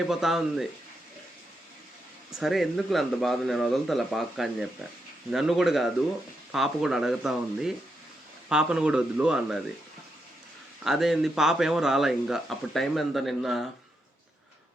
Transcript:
అయిపోతా ఉంది. సరే ఎందుకులే అంత బాధ, నేను వదులుతలే పాక్క అని చెప్పా. నన్ను కూడా కాదు పాప కూడా అడుగుతా ఉంది, పాపను కూడా వదులు అన్నది. అదేంది పాప ఏమో రాలే ఇంకా. అప్పుడు టైం ఎంత నిన్న?